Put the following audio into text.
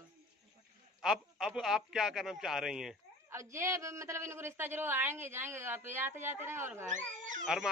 अब आप क्या करना चाह रही हैं? अब जे मतलब इनको रिश्ता जरूर आएंगे जाएंगे, आप आते जाते रहें और घर। और।